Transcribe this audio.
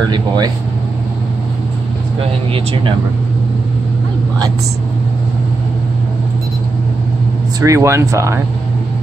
Early boy. Let's go ahead and get your number. Hi, Butts. 315.